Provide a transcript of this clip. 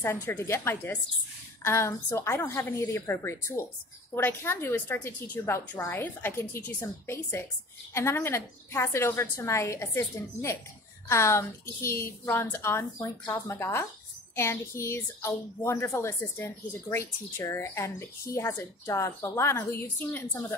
Center to get my discs, so I don't have any of the appropriate tools. But what I can do is start to teach you about drive. I can teach you some basics, and then I'm going to pass it over to my assistant, Nick. He runs On Point Krav Maga, and he's a wonderful assistant. He's a great teacher, and he has a dog, Balana, who you've seen in some of the